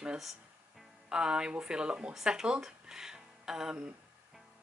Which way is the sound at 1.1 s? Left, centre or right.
Centre.